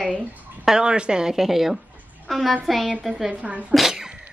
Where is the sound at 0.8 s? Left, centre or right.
Right.